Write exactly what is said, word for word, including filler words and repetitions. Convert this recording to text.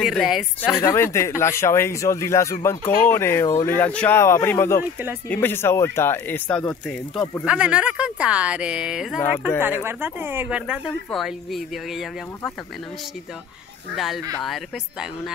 Il resto. Solitamente lasciava i soldi là sul bancone o li lanciava prima o dopo. Invece stavolta è stato attento. Ha portato Vabbè, non raccontare, non raccontare. Guardate, guardate un po' il video che gli abbiamo fatto appena uscito dal bar. Questa è una